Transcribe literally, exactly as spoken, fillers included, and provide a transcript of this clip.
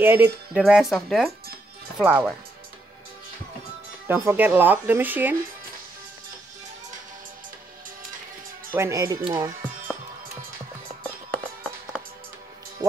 Added the rest of the flour. Don't forget lock the machine when edit more.